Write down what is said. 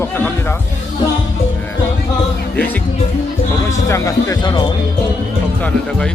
시작합니다. 네. 예식 결혼식장 갔을 때처럼 접수하는 데가.